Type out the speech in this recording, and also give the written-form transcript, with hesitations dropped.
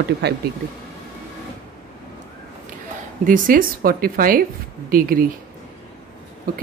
45 degree. This is 45 degree. Okay.